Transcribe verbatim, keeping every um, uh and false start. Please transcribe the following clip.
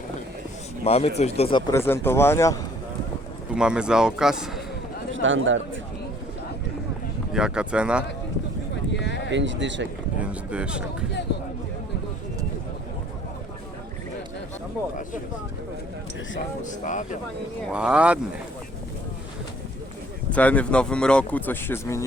Mamy coś do zaprezentowania. Tu mamy za okaz. Standard. Jaka cena? Pięć dyszek. Pięć dyszek. Ładnie. Ceny w nowym roku, coś się zmieniło.